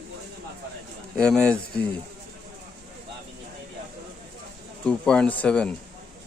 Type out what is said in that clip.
MSB 2.7।